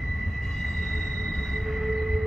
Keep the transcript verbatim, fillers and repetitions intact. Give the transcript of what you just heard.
(no speech)